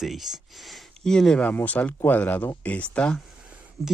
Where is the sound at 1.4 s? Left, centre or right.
Left.